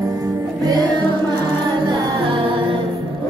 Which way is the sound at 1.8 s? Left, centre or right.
Right.